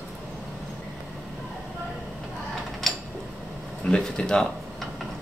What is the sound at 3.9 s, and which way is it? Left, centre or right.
Speech, centre.